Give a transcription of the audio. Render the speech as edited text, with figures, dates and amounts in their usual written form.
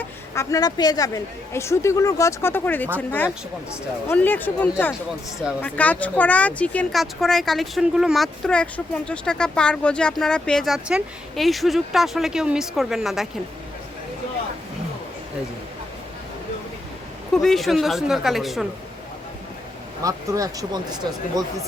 আপনারা পেয়ে যাবেন। এই সুতিগুলোর গজ কত করে দিচ্ছেন ভাই? 150 টাকা। অনলি 150। 150 টাকা। আর কাজ করা, চিকেন কাজ করা এই কালেকশনগুলো মাত্র 150 টাকা পার গজে আপনারা পেয়ে যাচ্ছেন। এই সুযোগটা আসলে কেউ মিস করবেন না। দেখেন, এই যে। খুবই সুন্দর সুন্দর কালেকশন। মাত্র 150 টাকা আজকে বলতেছি।